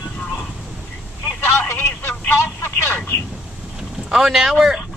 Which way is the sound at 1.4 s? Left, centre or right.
Left.